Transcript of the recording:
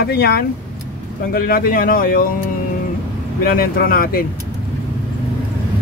Natin yan. Tanggalin natin yung ano, yung pinanentro natin.